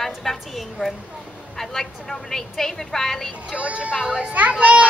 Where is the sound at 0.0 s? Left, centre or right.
Centre.